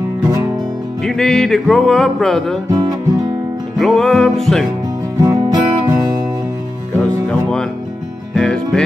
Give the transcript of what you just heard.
You need to grow up, brother, and grow up soon, 'cause no one has been.